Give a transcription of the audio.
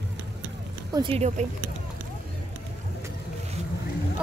उन सीढ़ियों पे।